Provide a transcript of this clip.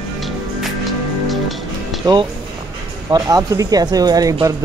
तो और आप सभी कैसे हो यार, एक बार।